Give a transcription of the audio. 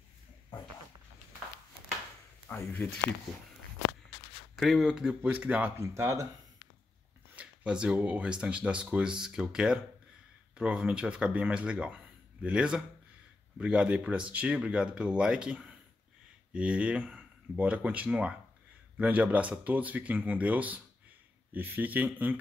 Aí o jeito ficou. Creio eu que depois que der uma pintada, fazer o restante das coisas que eu quero, provavelmente vai ficar bem mais legal. Beleza? Obrigado aí por assistir, obrigado pelo like e bora continuar. Grande abraço a todos, fiquem com Deus e fiquem em